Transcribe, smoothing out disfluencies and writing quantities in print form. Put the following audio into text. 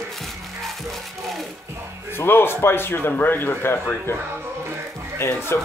It's a little spicier than regular paprika. And so